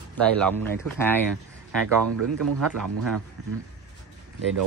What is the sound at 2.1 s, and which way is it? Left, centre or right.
Speech, right.